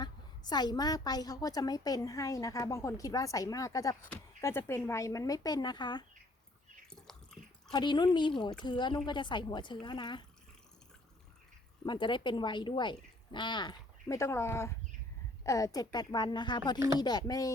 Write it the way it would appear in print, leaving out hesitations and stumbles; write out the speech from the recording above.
ใส่มากไปเขาก็จะไม่เป็นให้นะคะ บางคนคิดว่าใส่มากก็จะเป็นไวมันไม่เป็นนะคะ พอดีนุ่นมีหัวเชื้อนุ่นก็จะใส่หัวเชื้อนะ มันจะได้เป็นไวด้วย ไม่ต้องรอ7-8 วันนะคะ เพราะที่นี่แดดไม่